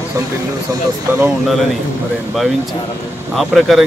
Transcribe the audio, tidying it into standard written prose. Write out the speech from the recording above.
సొంత ఇల్లు, సొంత స్థలం ఉండాలని మరి ఆయన భావించి ఆ ప్రకారం.